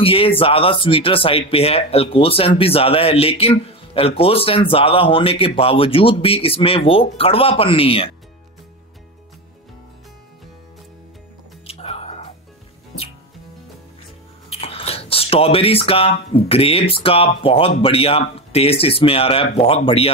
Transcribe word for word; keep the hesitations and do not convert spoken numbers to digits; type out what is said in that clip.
ये ज्यादा sweeter side पे है, अल्कोहल स्ट्रेंथ भी ज्यादा है, लेकिन अल्कोहल स्ट्रेंथ ज्यादा होने के बावजूद भी इसमें वो कड़वापन नहीं है। स्ट्रॉबेरीज का, ग्रेप्स का बहुत बढ़िया टेस्ट इसमें आ रहा है, बहुत बढ़िया।